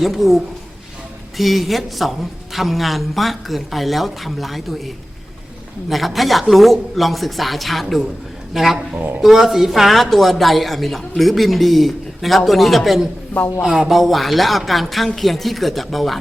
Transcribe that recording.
ชมพู TH2 ทำงานมากเกินไปแล้วทำร้ายตัวเอง นะครับ ถ้าอยากรู้ลองศึกษาชาร์ตดูนะครับ ตัวสีฟ้าตัวไดอะมินอกหรือบิมดีนะครับ ตัวนี้จะเป็น เบาหวาน เบาหวานและอาการข้างเคียงที่เกิดจากเบาหวาน